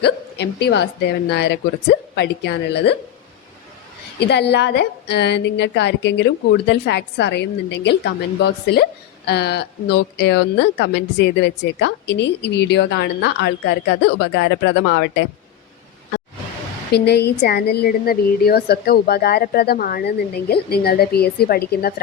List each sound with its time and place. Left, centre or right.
0.0 s a woman's voice: left
4.2 s a woman's voice: left
16.9 s a woman's voice: left